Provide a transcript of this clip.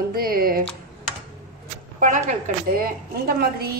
வந்து பனங்கற்கண்டு இந்த மாதிரி.